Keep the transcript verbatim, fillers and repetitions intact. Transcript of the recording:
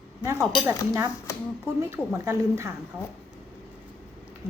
แม่ขอพูดแบบนี้นะ พูดไม่ถูกเหมือนกันลืมถามเขา